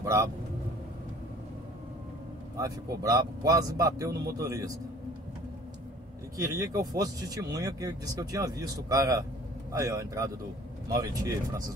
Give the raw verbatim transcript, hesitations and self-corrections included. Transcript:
Brabo. Aí ficou brabo, quase bateu no motorista. E queria que eu fosse testemunha, que disse que eu tinha visto o cara. Aí, ó, a entrada do Mauriti, Francisco.